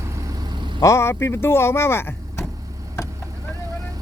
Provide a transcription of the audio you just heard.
อ๋อปิดประตูออกมาวะ